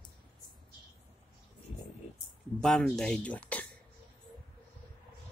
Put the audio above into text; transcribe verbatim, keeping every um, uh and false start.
Банда идет.